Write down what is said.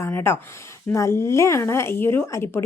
കേട്ടോ. നല്ലതാണ് ഈ ഒരു അരിപ്പൊടി.